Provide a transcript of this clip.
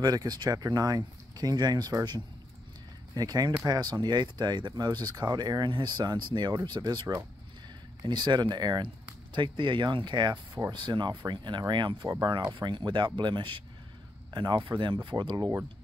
Leviticus chapter 9, King James Version. And it came to pass on the eighth day that Moses called Aaron and his sons and the elders of Israel. And he said unto Aaron, Take thee a young calf for a sin offering, and a ram for a burnt offering without blemish, and offer them before the Lord.